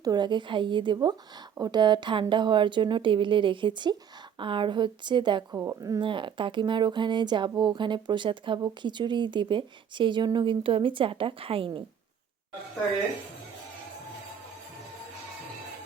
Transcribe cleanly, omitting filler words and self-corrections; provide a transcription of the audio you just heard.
তোরাকে খাইয়ে দেব। ওটা ঠান্ডা হওয়ার জন্য টেবিলে রেখেছি। আর হচ্ছে দেখো, কাকিমার ওখানে যাব, ওখানে প্রসাদ খাবো, খিচুড়ি দিবে, সেই জন্য কিন্তু আমি চাটা খাইনি।